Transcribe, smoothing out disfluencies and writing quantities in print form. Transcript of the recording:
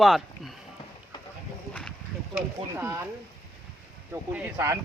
วาส เจ้าคุณ เจ้าคุณพิสาร